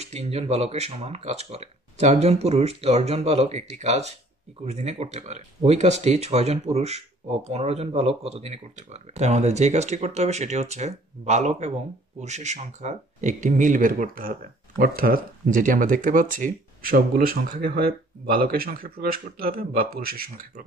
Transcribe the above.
3 জন বালকের সমান কাজ করে। 4 জন পুরুষ 10 জন বালক একটি কাজ 21 দিনে করতে পারে। ওই কাজটি 6 জন পুরুষ ও 15 জন বালক কতদিনে করতে পারবে? তাই আমাদের যে কাজটি করতে হবে সেটি হচ্ছে বালক এবং পুরুষের সংখ্যা একটি মিল বের করতে হবে। অর্থাৎ যেটি আমরা দেখতে পাচ্ছি সবগুলো সংখ্যাকে হয় বালকের সংখ্যায় প্রকাশ করতে হবে বা পুরুষের সংখ্যায় প্রকাশ।